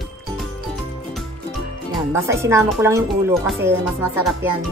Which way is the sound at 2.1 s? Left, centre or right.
Centre.